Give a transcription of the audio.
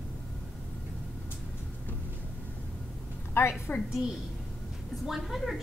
All right, for D, is 100.